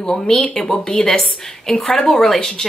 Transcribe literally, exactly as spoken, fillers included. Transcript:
Will meet. It will be this incredible relationship.